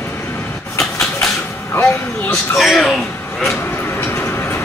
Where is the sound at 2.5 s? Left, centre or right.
Centre.